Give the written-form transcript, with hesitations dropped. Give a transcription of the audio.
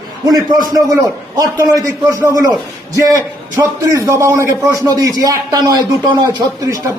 উনি প্রশ্নগুলোর, অর্থনৈতিক প্রশ্নগুলোর যে 36 দফা ওনাকে প্রশ্ন দিয়েছি, একটা নয়, দুটো নয়, 36টা।